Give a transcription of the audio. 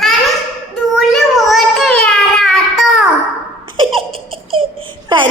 ദൂരെ പോയിട്ട് വരാട്ടോ.